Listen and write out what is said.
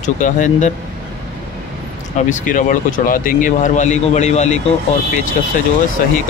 चुका है अंदर। अब इसकी रबड़ को चढ़ा देंगे बाहर वाली को, बड़ी वाली को, और पेचकस से जो है सही।